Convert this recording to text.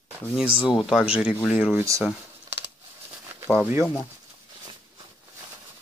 Внизу также регулируется по объему.